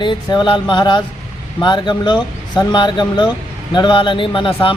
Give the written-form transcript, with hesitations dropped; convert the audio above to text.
సేవాలాల్ మహారాజ్ మార్గంలో, సన్మార్గంలో నడవాలని మన.